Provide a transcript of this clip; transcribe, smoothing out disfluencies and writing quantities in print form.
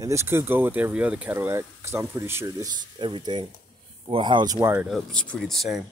And this could go with every other Cadillac, because I'm pretty sure this everything, well, how it's wired up is pretty the same.